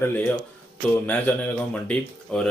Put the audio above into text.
ले आओ। तो मैं जाने लगा हूँ मंडी और।